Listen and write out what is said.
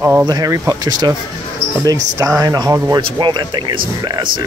All the Harry Potter stuff. A big Stein of Hogwarts. Whoa, that thing is massive.